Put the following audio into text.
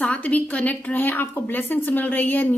साथ भी कनेक्ट रहें, आपको ब्लेसिंग्स मिल रही है।